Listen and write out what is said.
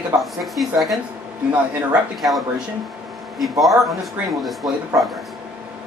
About 60 seconds. Do not interrupt the calibration. A bar on the screen will display the progress.